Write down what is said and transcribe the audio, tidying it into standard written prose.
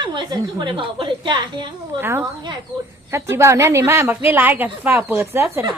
ว่าซั่นคือบ่ได้บอกบ่ได้จ่าหยังบ่ของยายพูด คัดจิเบ้าแน่นี่มาบักได้หลายกับฟ้าวเปิดศาสนา